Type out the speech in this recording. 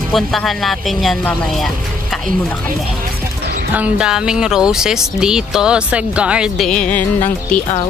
Puntahan natin yan mamaya. Kain muna kami. Ang daming roses dito sa garden ng Te.